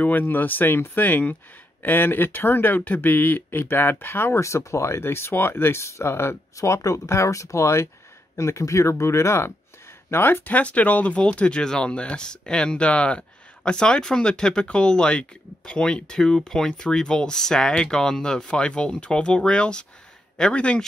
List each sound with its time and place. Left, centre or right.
0.0 s speech: left